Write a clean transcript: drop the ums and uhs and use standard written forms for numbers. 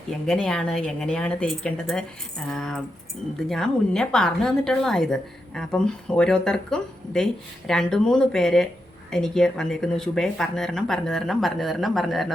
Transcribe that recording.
എങ്ങനെയാണ് തേക്കേണ്ടത്? ഇത് ഞാൻ മുന്നേ പറഞ്ഞു തന്നിട്ടുള്ളതായത്. അപ്പം ഓരോരുത്തർക്കും ദേ 2-3 പേര് എനിക്ക് വന്നേക്കുന്നു, ശുഭയെ പറഞ്ഞു തരണം, പറഞ്ഞു തരണം, പറഞ്ഞു തരണം, പറഞ്ഞു തരണം.